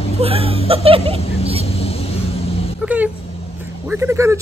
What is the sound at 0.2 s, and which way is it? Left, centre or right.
Speech, right.